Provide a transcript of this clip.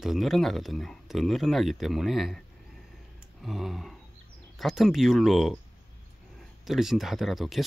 더 늘어나거든요. 더 늘어나기 때문에 같은 비율로 떨어진다 하더라도.